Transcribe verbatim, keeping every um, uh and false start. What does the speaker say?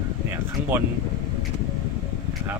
เนี่ยข้างบน ครับ